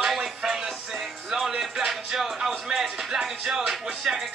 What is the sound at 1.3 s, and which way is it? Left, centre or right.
Speech, centre.